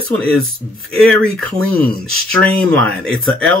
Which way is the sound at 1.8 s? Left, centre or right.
Right.